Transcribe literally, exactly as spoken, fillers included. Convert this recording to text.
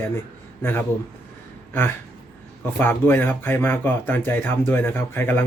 นี่นะครับผม อ่ะ ก็ฝากด้วยนะครับ ใครมาก็ตั้งใจทำด้วยนะครับ ใครกำลัง